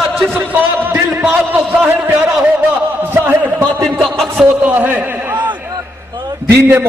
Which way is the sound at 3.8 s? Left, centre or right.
Centre.